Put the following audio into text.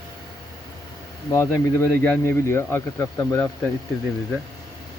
Bazen bir de böyle gelmeyebiliyor. Arka taraftan böyle hafiften ittirdiğimizde.